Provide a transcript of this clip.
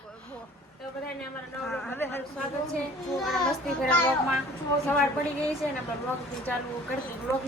તો બધાને અમારા નવા બ્લોગમાં તમારું સ્વાગત છે. અમારા મસ્તી ભર્યા બ્લોગમાં સવાર પડી ગઈ છે અને આપણે બ્લોગ ચાલુ કરી બ્લોગ.